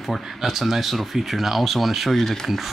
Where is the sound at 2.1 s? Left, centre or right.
Centre.